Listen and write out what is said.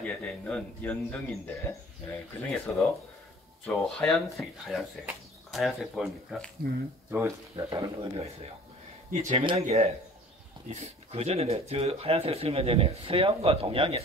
되어 있는 연등인데, 그 중에서도 저 하얀색 보입니까? 저 다른 의미가 있어요. 이 재미난 게, 그 전에 저 하얀색 설명 전에 서양과 동양의.